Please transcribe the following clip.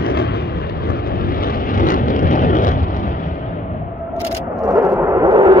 (no speech)